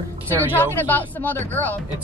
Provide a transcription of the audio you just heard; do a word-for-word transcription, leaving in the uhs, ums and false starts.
So you're talking about some other girl. It's